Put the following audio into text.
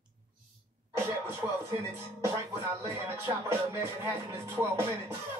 Jet with 12 tenants. Right when I land, the chopper to Manhattan is 12 minutes.